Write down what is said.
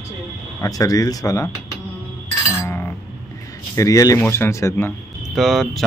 अच्छा, रील्सवाला. हां, हे real emotions आहेत ना. तर.